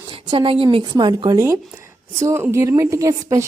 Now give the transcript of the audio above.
ಚೆನ್ನಾಗಿ ಮಿಕ್ಸ್ ಮಾಡ್ಕೊಳ್ಳಿ. So ಗಿರ್ಮಿಟ್ಟಿಗೆ special.